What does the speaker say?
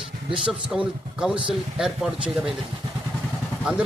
Bishops council ఏర్పాటు చేయడమైనది. అందులో.